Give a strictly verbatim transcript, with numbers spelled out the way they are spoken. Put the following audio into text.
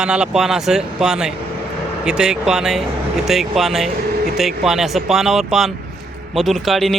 पानाला पान असं पान आहे. इथं एक पान आहे, इथं एक पान आहे, इथं एक पान आहे, असं पानावर पान मधून काडी.